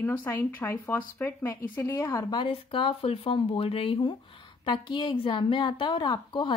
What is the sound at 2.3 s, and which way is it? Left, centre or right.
Speech, left.